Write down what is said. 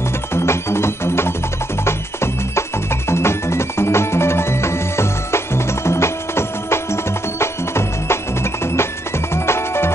(no speech)